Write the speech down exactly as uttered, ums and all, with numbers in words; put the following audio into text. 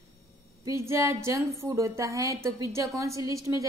Pizza junk food होता है, तो पिज्जा कौन सी लिस्ट में?